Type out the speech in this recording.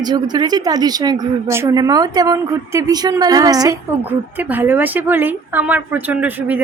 ঝোঁক ধরেছে দাদুর সঙ্গে ঘুরবার। সোনামাও তেমন ঘুরতে ভীষণ ভালোবাসে। ও ঘুরতে ভালোবাসে বলেই আমার প্রচণ্ড সুবিধা।